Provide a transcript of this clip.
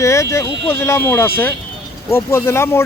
যে উপজেলা মোড় আছে, উপজেলা মোড়।